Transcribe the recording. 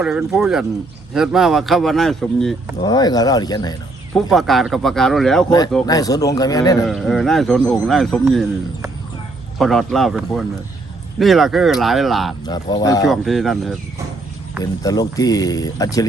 ได้เป็นผู้ยันเฮ็ดมาว่าคำว่านายสมยี โอ้ยก็เราเขียนให้เนาะ ผู้ประกาศก็ประกาศแล้วโคตร นายสนองค์ก็แม่นเด้น่ะ เออนายสนองค์นายสมยีนี่พอดอดเล่าเป็นผู้นี่นี่ล่ะคือหลายหลาก นะเพราะว่า ในช่วงที่นั่นเฮ็ด เป็นตลกที่อัจฉริ